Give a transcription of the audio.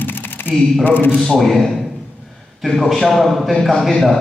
i robił swoje, tylko chciałbym, aby ten kandydat,